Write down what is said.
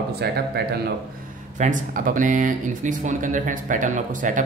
To setup pattern lock. Friends, आप अपने Infinix phone के अंदर friends pattern lock को सेटअप।